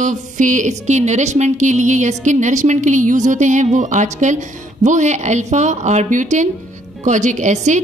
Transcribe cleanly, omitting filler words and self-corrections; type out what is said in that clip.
Face की nourishment के लिए या स्किन नरिशमेंट के लिए यूज़ होते हैं वो आजकल वो है alpha arbutin, kojic acid.